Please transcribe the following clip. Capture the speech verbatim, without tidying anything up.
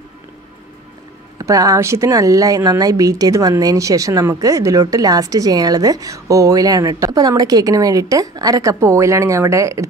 അപ്പോൾ ആവശ്യത്തിന് നല്ല നന്നായി ബീറ്റ് ചെയ്ത് വന്നതിന് ശേഷം നമുക്ക് ഇതിലോട്ട് ലാസ്റ്റ് ചെയ്യാനുള്ളത് ഓയിലാണ് കേട്ടോ. അപ്പോൾ നമ്മുടെ കേക്കിന് വേണ്ടിയിട്ട് അര കപ്പ് ഓയിലാണ് ഞാൻ ഇവിടെ.